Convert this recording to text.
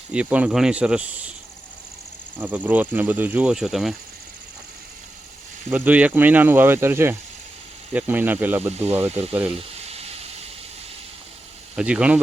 એ પણ ઘણી સરસ. આપણે ગ્રોથ ને બધું જુઓ છો તમે. બધું એક મહિનાનું વાવેતર છે. એક મહિના પહેલાં બધું વાવેતર કરેલું. હજી ઘણું.